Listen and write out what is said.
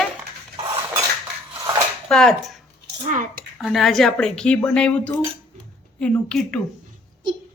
ભાત. ભાત. અને આજે આપણે ઘી બનાવ્યું હતું, એનું કીટું.